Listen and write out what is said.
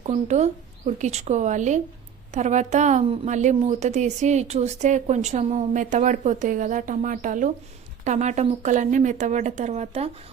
ఉడికించుకోవాలి. తర్వాత మళ్ళీ మూత తీసి చూస్తే కొంచెము మెత్తబడిపోతాయి కదా టమాటాలు. టమాటా ముక్కలన్నీ మెత్తబడ్డ తర్వాత.